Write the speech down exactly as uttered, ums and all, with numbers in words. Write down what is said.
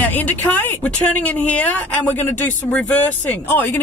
Now indicate, we're turning in here and we're gonna do some reversing. Oh, you're gonna